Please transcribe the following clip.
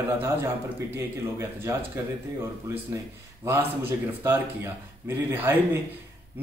रहा था, जहां पर पीटीआई के लोग एहतजाज कर रहे थे और पुलिस ने वहां से मुझे गिरफ्तार किया। मेरी रिहाई में।